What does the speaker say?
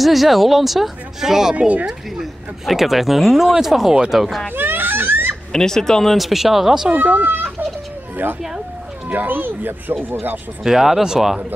Is jij Hollandse? Sabel. Ik heb er echt nog nooit van gehoord ook. En is dit dan een speciaal ras ook dan? Ja. Ja, je hebt zoveel rassen van. Ja, dat is waar.